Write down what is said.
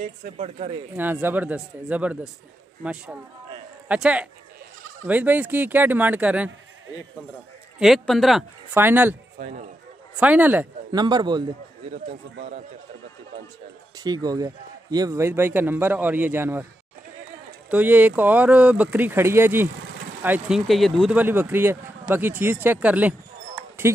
एक से बढ़कर एक। हाँ, ज़बरदस्त है, ज़बरदस्त है, माशाल्लाह। अच्छा वहीद भाई, इसकी क्या डिमांड कर रहे हैं? 1.15। 1.15 फाइनल? फाइनल। है नंबर बोल दे। 0312 73 32 546। ठीक हो गया, ये वहीद भाई का नंबर और ये जानवर। तो ये एक और बकरी खड़ी है जी, I think ये दूध वाली बकरी है। बाकी चीज़ चेक कर लें। ठीक।